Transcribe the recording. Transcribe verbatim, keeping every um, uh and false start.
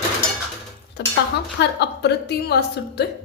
तर पहा, फार अप्रतिम वास सुटतोय.